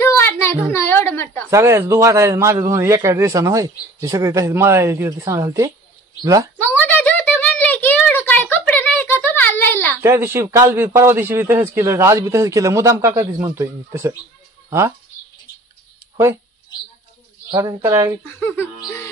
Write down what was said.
धुवात नाही धुणं एवढं मोठं. सगळ्याच धुवात आहे, माझं धुणं एका ड्रेसानं होय. हे सगळे तसेच मला तिथं ते सांगायला ते तुला. मग उद्या धुते म्हणले की एवढं काय कपडे नाही का तुम्हाला लयला? त्या दिवशी काल बी परवा दिवशी बी तसंच केलं, आज बी तसंच केलं. मुदाम का कधीच म्हणतोय मी तसं. हा होय, का तसं करायला?